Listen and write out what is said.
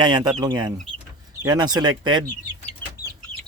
Yan, tatlong yan. Yan ang selected.